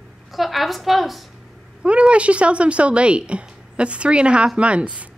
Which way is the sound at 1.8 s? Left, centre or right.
Right.